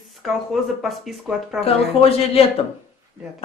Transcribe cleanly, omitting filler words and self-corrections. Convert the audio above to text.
С колхоза по списку отправляли? В колхозе летом. Летом.